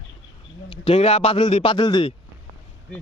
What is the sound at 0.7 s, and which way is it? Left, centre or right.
A man's voice, left.